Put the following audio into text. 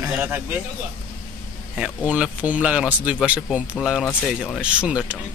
করা থাকবে। হ্যাঁ, ওনলা ফোম লাগানো আছে, দুই পাশে ফোম লাগানো আছে। এই যে অনেক সুন্দর একটা।